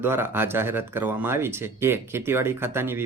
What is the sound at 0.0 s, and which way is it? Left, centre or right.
Speech, centre.